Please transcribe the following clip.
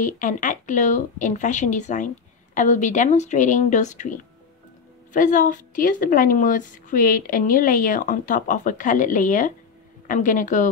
and add glow in fashion design. I will be demonstrating those three. First off, to use the blending modes, create a new layer on top of a colored layer. I'm gonna go